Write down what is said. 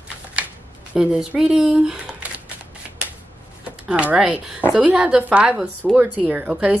In this reading. All right, so we have the Five of Swords here, okay?